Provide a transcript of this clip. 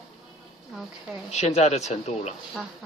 现在的程度了。